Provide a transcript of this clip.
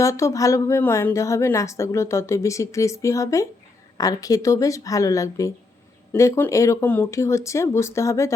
যত ভালোভাবে ময়াম দেওয়া হবে নাস্তাগুলো ততই বেশি ক্রিস্পি হবে আর খেতেও বেশ ভালো লাগবে। দেখুন এরকম মুঠি হচ্ছে, বুঝতে হবে।